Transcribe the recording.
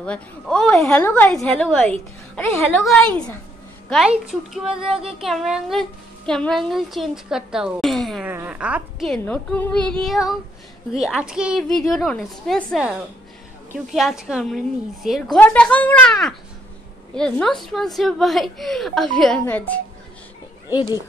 O hello guys, hello guys, আরে hello guys, guys চুটকি বাজার আগে camera angle change করতা हूँ। आपके নতুন ভিডিও। আজকে এই ভিডিওটা অনেক স্পেশাল, क्योंकि আজকে আমরা নিজের ঘর দেখাবো না। এটা not sponsor by Abhiyan. এদিক।